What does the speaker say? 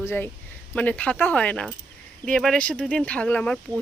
যাই, মানে থাকা হয় না। দিয়ে এবার এসে দুদিন থাকলাম, আর।